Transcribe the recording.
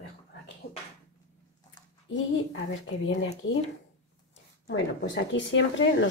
Dejo por aquí. Y a ver qué viene aquí. Bueno, pues aquí siempre nos